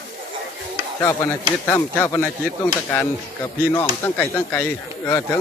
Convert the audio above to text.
ฌาปนกิจ ทำฌาปนกิจส่งสการกับพี่น้องตั้งไกลตั้งไกล เถิง